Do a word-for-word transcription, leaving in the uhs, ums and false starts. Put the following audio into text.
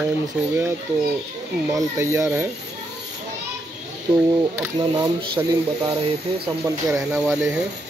Holmes हो गया, तो माल तैयार है। तो वो अपना नाम सलीम बता रहे थे, संभल के रहने वाले हैं।